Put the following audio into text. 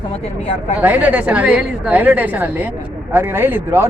ಸಮಸ್ಯೆ ನಿಮಗೆ ಅರ್ಥ ಆಗ್ತದೆ. ರೈಲ್ವೆ ಸ್ಟೇಷನ್ ಅಲ್ಲಿ ಅವ್ರಿಗೆ ರೈಲ್ ಇದ್ರು ಅವ್ರು.